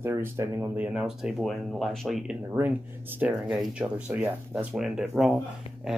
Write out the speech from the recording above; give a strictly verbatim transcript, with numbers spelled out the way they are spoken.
Theory standing on the announce table and Lashley in the ring staring at each other. So yeah, that's what ended Raw. And